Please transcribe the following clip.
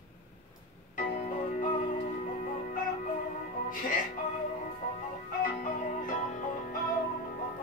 Yeah.